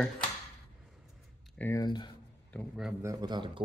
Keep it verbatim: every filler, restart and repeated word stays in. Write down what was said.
And don't grab that without a glove.